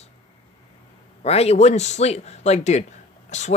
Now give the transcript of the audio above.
Right? You wouldn't sleep. Like, dude, I swear.